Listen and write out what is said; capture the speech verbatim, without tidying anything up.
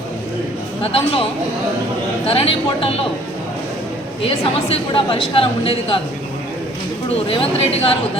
గతంలో ధరణి పోర్టల్లో ఏ సమస్య కూడా పరిష్కారం ఉండేది కాదు. ఇప్పుడు రేవంత్ రెడ్డి గారు.